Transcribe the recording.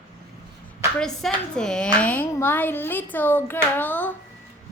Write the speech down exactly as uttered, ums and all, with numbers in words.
Presenting my little girl.